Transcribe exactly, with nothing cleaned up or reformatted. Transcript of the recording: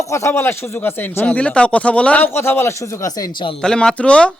কথা বলার সুযোগ আছে ইনশাআল্লাহ। ফোন দিলে তাও কথা বলার তাও কথা বলার সুযোগ আছে ইনশাআল্লাহ। তাহলে মাত্র।